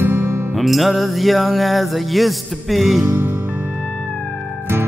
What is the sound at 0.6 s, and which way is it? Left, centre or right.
Music, centre.